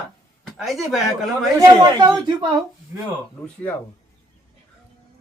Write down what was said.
આઈ જઈ ભાઈ, આ કલમ આવી છે. એ વાતાવરણ થયું પાહું. લ્યો. ડોશી આવો.